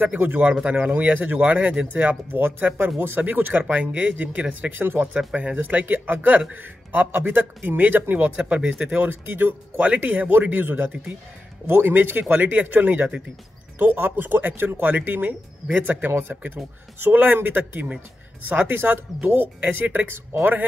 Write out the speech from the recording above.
WhatsApp के कुछ जुगाड़ बताने वाला हूँ। ये ऐसे जुगाड़ हैं जिनसे आप व्हाट्सएप पर वो सभी कुछ कर पाएंगे जिनकी रेस्ट्रिक्शंस व्हाट्सएप पे हैं। जस्ट लाइक कि अगर आप अभी तक इमेज अपनी व्हाट्सएप पर भेजते थे और उसकी जो क्वालिटी है वो रिड्यूस हो जाती थी, वो इमेज की क्वालिटी एक्चुअल नहीं जाती थी, तो आप उसको एक्चुअल क्वालिटी में भेज सकते हैं व्हाट्सएप के थ्रू 16 MB तक की इमेज। साथ ही साथ दो ऐसी ट्रिक्स और हैं।